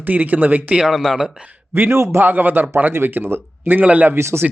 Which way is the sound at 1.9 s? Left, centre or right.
Right.